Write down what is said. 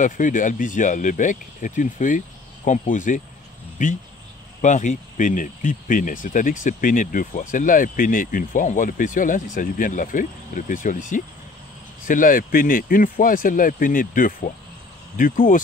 La feuille de Albizia Lebecque est une feuille composée biparipennée, bipennée, c'est-à-dire que c'est penné deux fois. Celle-là est pennée une fois, on voit le pétiole, hein, il s'agit bien de la feuille, le pétiole ici. Celle-là est pennée une fois et celle-là est pennée deux fois. Du coup, au